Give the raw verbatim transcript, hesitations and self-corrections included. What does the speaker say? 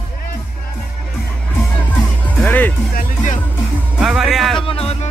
Ready? କଣ କରିବା?